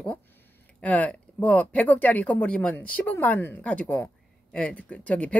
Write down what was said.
뭐 100억짜리 건물이면 10억만 가지고 저기.